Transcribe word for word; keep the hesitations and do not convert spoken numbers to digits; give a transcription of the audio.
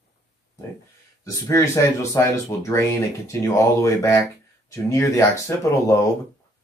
Right? The superior sagittal sinus will drain and continue all the way back to near the occipital lobe.